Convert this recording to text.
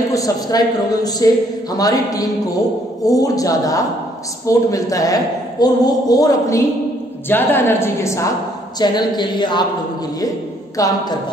को सब्सक्राइब करोगे उससे हमारी टीम को और ज़्यादा सपोर्ट मिलता है और वो और अपनी ज़्यादा एनर्जी के साथ चैनल के लिए आप लोगों के लिए काम कर पाते।